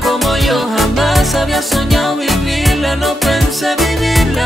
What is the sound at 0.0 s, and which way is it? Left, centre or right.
Music, centre.